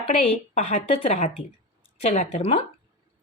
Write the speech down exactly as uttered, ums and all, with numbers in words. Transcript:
कडे पाहतच राहतील. चला तर मग.